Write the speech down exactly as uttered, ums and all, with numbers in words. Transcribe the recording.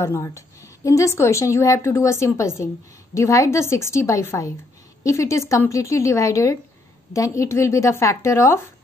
Or not. In this question, you have to do a simple thing. Divide the sixty by five. If it is completely divided, then it will be the factor of